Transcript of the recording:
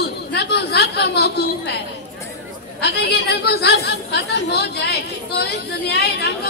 नज़्म ज़ब्त पर मौकूफ़ है। अगर ये नज़्म ज़ब्त ख़त्म हो जाए तो इस दुनियाई रंग।